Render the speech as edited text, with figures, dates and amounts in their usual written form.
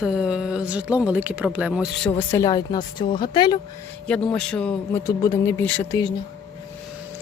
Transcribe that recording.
З житлом великі проблеми. Ось все, виселяють нас з цього готелю. Я думаю, що ми тут будемо не більше тижня.